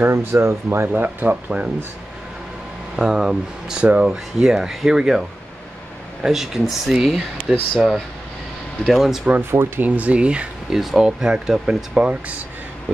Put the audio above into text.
Terms of my laptop plans. So yeah, here we go. As you can see, this the Dell Inspiron 14Z is all packed up in its box.